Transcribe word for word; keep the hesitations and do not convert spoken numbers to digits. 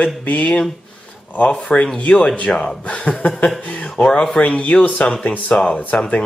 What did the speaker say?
Be offering you a job or offering you something solid, something.